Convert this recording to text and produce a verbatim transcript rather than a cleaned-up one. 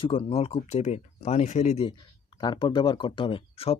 কিছুক্ষণ নলকূপ চেপে পানি ফেলে দিয়ে তারপর ব্যবহার করতে হবে। সব।